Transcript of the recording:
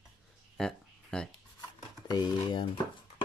Đó, rồi thì.